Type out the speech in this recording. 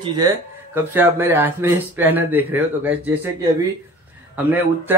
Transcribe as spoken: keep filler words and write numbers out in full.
चीज है, कब से आप मेरे हाथ में ये स्पैनर देख रहे हो। तो गाइस जैसे कि अभी हमने उत्तरा।